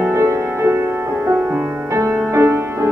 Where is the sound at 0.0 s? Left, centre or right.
Right.